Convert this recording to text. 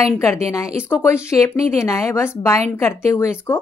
Bind कर देना है। इसको कोई शेप नहीं देना है, बस बाइंड करते हुए इसको।